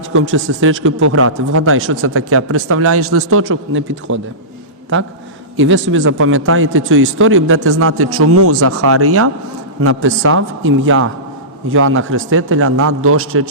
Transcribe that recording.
Чи сестричкою пограти. Вгадай, що це таке. Приставляєш листочок, не підходить. Так? І ви собі запам'ятаєте цю історію, будете знати, чому Захарія написав ім'я Йоанна Хрестителя на дощечці.